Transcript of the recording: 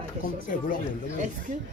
Comme bu la wax loolu damay. Est-ce que.